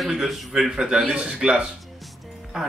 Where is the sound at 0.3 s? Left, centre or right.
Centre.